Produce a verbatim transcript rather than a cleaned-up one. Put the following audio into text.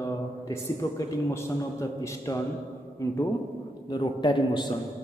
Reciprocating motion of the piston into the rotary motion.